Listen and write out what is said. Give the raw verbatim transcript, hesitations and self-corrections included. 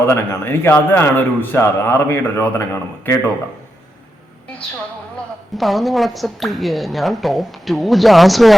രോദനം കാണാം. എനിക്ക് അതാണ് ഒരു ഉഷാറ്, ആർമിയുടെ രോദനം കാണുമ്പോൾ. കേട്ടോക്കാം. അപ്പൊ അത് നിങ്ങൾ അക്സെപ്റ്റ് ചെയ്യുക. ഞാൻ ടോപ്പ് ടു ജാസ്മിൻ.